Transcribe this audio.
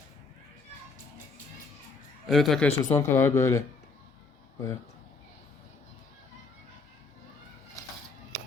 Evet arkadaşlar, son karar böyle. Baya.